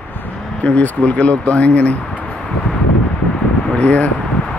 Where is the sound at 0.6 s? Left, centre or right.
Left.